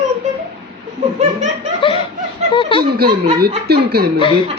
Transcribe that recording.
Twinkle, twinkle.